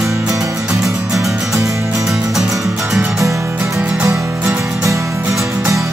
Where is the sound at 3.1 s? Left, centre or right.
Right.